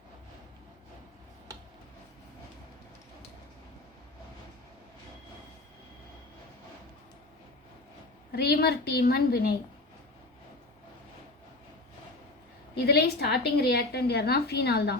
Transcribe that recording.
ரீமர் demon வினை. இதுலேயும் starting reactant யார் தான்? ஃபீனால் தான்.